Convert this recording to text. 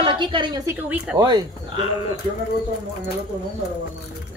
Aquí, cariño, sí que ubica. Hoy. Yo la bloqueó en el otro número, mamá.